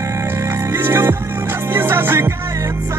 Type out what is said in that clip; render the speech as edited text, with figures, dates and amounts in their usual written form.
Спичка второй раз не зажигается.